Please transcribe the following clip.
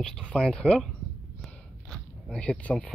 To find her. I had some.